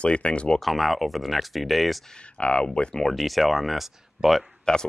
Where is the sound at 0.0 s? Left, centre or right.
Left.